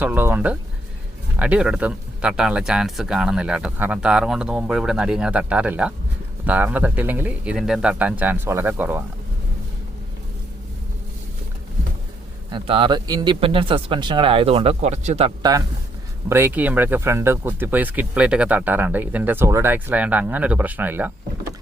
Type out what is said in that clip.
ഉള്ളതുകൊണ്ട് അടി ഒരിടത്തും തട്ടാനുള്ള ചാൻസ് കാണുന്നില്ല കേട്ടോ. കാരണം താറ് കൊണ്ട് പോകുമ്പോൾ ഇവിടെ നടി ഇങ്ങനെ തട്ടാറില്ല. താറിന്റെ തട്ടിയില്ലെങ്കിൽ ഇതിന്റെ തട്ടാൻ ചാൻസ് വളരെ കുറവാണ്. താറ് ഇൻഡിപെൻഡൻറ്റ് സസ്പെൻഷൻ കൂടെ ആയതുകൊണ്ട് കുറച്ച് തട്ടാൻ ബ്രേക്ക് ചെയ്യുമ്പോഴൊക്കെ ഫ്രണ്ട് കുത്തിപ്പോയി സ്കിഡ് പ്ലേറ്റ് ഒക്കെ തട്ടാറുണ്ട്. ഇതിന്റെ സോളിഡ് ആക്സിൽ ആയതുകൊണ്ട് അങ്ങനെ ഒരു പ്രശ്നമില്ല.